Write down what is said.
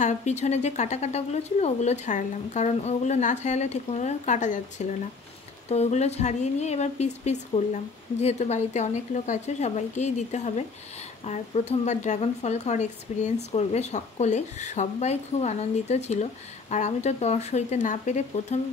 পিছনে যে কাটা কাটাগুলো ছিল ওগুলো ছাড়ালাম, কারণ ওগুলো না ছাড়ালে ঠিকমতো কাটা যাচ্ছিল না। তো ওগুলো ছাড়িয়ে নিয়ে এবার পিস পিস করলাম, যেহেতু বাড়িতে অনেক লোক আছে সবাইকেই দিতে হবে। আর প্রথমবার ড্রাগন ফল খাওয়ার এক্সপিরিয়েন্স করবে সকলে, সবাই খুব আনন্দিত ছিল। আর আমি তো তর সইতে না পেরে প্রথম।